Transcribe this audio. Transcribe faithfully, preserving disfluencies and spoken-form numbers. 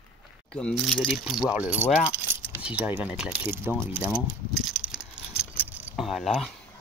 Comme vous allez pouvoir le voir, si j'arrive à mettre la clé dedans évidemment. Voilà.